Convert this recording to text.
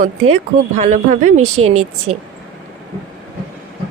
মধ্যে খুব ভালোভাবে মিশিয়ে নিচ্ছি।